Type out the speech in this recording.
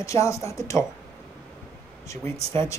Child start to talk. She went statue.